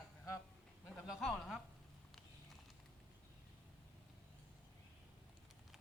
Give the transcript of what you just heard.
นะครับ เหมือนกับเราเข้านะครับ